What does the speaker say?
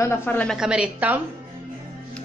Andando a fare la mia cameretta.